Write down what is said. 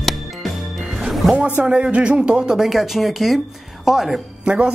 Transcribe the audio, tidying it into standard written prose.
Bom, acionei o disjuntor, tô bem quietinho aqui. Olha, o negócio